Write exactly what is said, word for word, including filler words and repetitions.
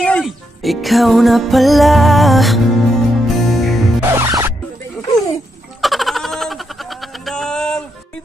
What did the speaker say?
Ikaw na pala.